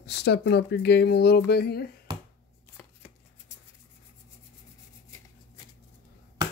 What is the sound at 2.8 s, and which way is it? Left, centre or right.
Chopping, centre.